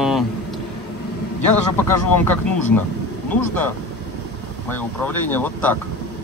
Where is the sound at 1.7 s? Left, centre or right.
Centre.